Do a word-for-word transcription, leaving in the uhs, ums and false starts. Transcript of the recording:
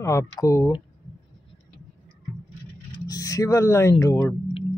आपको civil line road.